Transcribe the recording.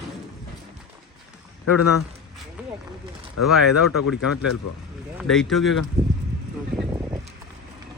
എവിടുന്നാ അത്? വയതാവട്ടോ, കുടിക്കാൻ പറ്റില്ല ചിലപ്പോ. ഡേറ്റ് നോക്കിയേക്കാം.